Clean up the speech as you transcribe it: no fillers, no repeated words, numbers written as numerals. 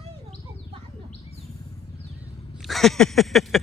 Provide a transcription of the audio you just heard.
Nó không vãn được.